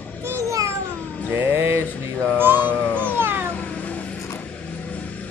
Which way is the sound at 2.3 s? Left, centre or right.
Right.